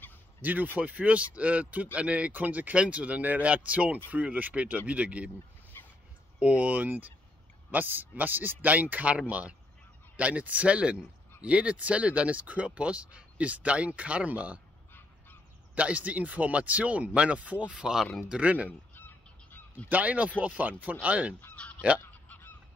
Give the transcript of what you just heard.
Die du vollführst, tut eine Konsequenz oder eine Reaktion früher oder später wiedergeben. Und was ist dein Karma? Deine Zellen, jede Zelle deines Körpers ist dein Karma. Da ist die Information meiner Vorfahren drinnen. Deiner Vorfahren, von allen. Ja.